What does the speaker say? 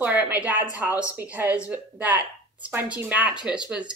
Floor at my dad's house because that spongy mattress was